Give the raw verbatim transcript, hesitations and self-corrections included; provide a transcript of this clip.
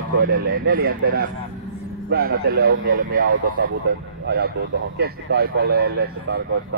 Edelleen neljäntenä. Väänäselle ongelmia, auto savuten ajautuu tuohon keskitaipaleelle. Se tarkoittaa